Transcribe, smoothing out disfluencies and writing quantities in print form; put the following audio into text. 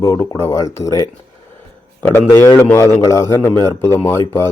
அன்போடு கூட வாழ்த்துகிறேன். கடந்த 7 மாதங்களாக நம்மை அற்புதமாய்.